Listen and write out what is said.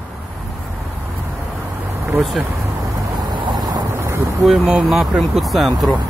Коротше, шуткуємо в напрямку центру.